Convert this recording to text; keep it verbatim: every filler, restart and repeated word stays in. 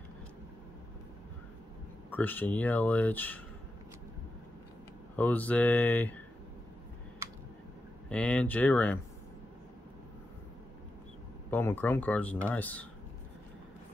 Christian Yelich, Jose, and J-Ram. Bowman Chrome cards, nice.